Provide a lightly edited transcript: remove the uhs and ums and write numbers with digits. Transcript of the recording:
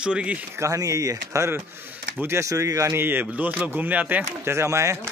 Story की कहानी यही है, हर भूतिया स्टोरी की कहानी यही है। दोस्त लोग घूमने आते हैं, जैसे हम आए हैं।